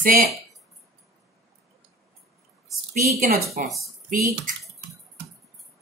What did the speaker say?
சே ஸ்பீக்னு வச்சுப்போம். ஸ்பீக்.